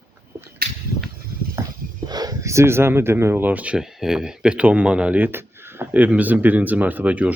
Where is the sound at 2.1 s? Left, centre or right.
Right.